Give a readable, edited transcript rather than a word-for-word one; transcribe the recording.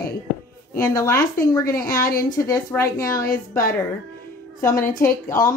And the last thing we're going to add into this right now is butter. So I'm going to take all